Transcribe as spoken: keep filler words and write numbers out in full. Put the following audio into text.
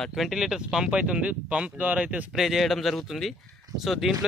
Twenty litres pump అయితే ఉంది, pump ద్వారా అయితే స్ప్రే చేయడం జరుగుతుంది. సో దీంట్లో.